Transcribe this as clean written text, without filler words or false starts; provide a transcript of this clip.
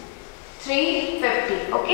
350. Okay.